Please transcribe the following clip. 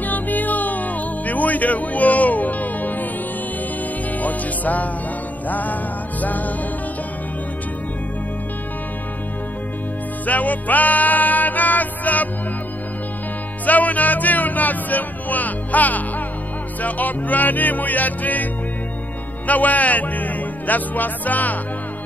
Ne ho yɛ hu o. Ɔte saa daa daa daa. Sɛ wofa n'asɛm, sɛ wonante wo n'asɛm mu a, ha, sɛ ɔbrɛ ne mu yɛ den na woani da so asa.